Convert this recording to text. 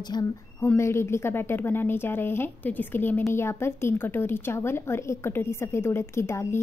आज हम होममेड इडली का बैटर बनाने जा रहे हैं, तो जिसके लिए मैंने यहाँ पर 3 कटोरी चावल और 1 कटोरी सफ़ेद उड़द की दाल ली।